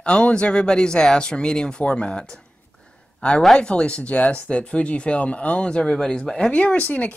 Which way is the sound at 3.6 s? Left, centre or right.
Centre.